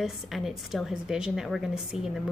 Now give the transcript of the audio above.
And it's still his vision that we're going to see in the